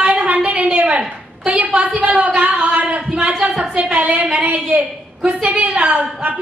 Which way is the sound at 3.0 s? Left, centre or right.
Right.